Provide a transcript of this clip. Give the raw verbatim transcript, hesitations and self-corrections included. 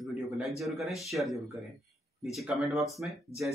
Video को like जरूर करें, शेयर जरूर करें। नीचे कमेंट बॉक्स में जय।